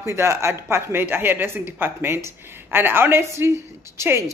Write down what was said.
With a department, a hairdressing department, and I honestly changed.